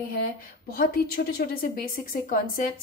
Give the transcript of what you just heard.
हैं बहुत ही छोटे छोटे से बेसिक से कॉन्सेप्ट्स।